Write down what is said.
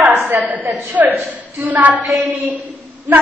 That the church do not pay me.